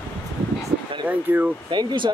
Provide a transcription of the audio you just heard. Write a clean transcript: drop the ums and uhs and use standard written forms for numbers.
Thank you. Thank you sir.